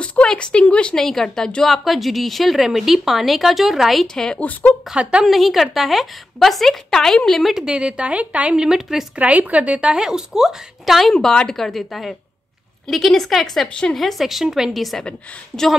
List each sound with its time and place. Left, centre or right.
0.0 s a woman's voice: centre
4.4 s a woman's voice: centre
5.2 s a woman's voice: centre